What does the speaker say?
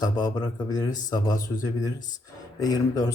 Sabaha bırakabiliriz, sabaha süzebiliriz ve 24